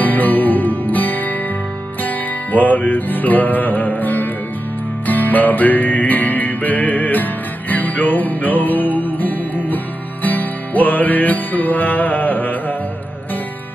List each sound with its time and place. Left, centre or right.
0.0 s music: left